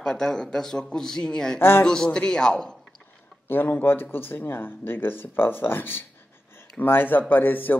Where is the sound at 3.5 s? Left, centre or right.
Left.